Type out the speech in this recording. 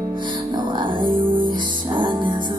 Now I wish I never.